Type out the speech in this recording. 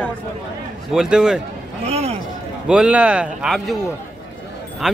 बोलते हुए बोल ना आप जो.